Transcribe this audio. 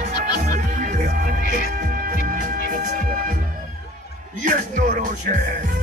Jednorożec!